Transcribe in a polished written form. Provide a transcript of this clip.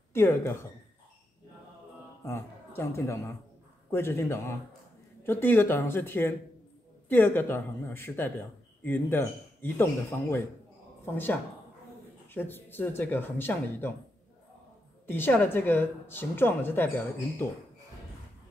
第二个横，啊，这样听懂吗？规则听懂啊？就第一个短横是天，第二个短横呢是代表云的移动的方位方向，是这个横向的移动。底下的这个形状呢是代表了云朵。